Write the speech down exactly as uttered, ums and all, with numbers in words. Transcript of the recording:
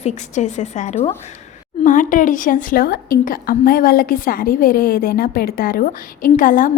Fix చేసేసారు. మా ట్రెడిషన్స్లో ఇంకా అమ్మాయి వాళ్ళకి శారీ వేరే ఏదైనా పెడతారు. ఇంకా అలా.